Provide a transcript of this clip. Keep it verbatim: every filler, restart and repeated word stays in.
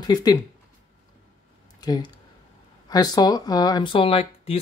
fifteen. Okay, I saw uh, I'm so like this.